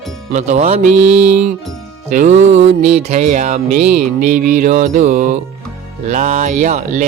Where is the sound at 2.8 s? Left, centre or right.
Right.